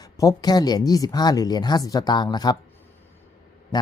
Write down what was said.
พบแค่เหรียญ25 หรือเหรียญ50 สตางค์นะครับ